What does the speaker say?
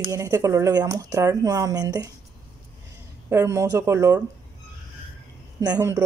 Bien, este color le voy a mostrar nuevamente. Hermoso color. No es un